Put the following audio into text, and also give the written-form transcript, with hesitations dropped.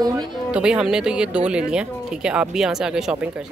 तो भाई हमने तो ये दो ले लिए हैं, ठीक है। आप भी यहाँ से आके शॉपिंग कर सकते।